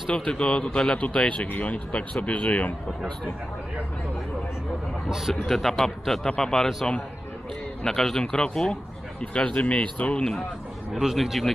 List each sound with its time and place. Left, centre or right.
0.1 s speech: centre
0.9 s speech: left
5.3 s a man's voice: centre
7.8 s speech: centre; by 10.2 s left
10.9 s a man's voice: centre